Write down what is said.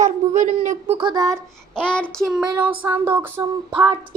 Bu bölümlük bu kadar. Eğer ki Melon Sandbox'un part